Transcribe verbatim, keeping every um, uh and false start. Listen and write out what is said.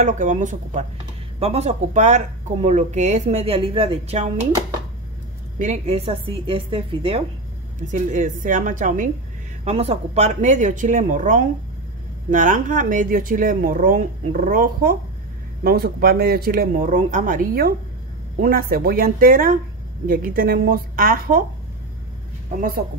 Lo que vamos a ocupar. Vamos a ocupar como lo que es media libra de chow mein. Miren, es así este fideo. Así eh, se llama chow mein. Vamos a ocupar medio chile morrón naranja, medio chile morrón rojo. Vamos a ocupar medio chile morrón amarillo, una cebolla entera. Y aquí tenemos ajo. Vamos a ocupar